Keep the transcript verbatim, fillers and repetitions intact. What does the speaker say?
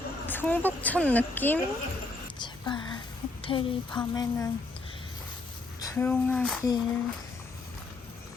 성북천 느낌? 제발 호텔이 밤에는 조용하길.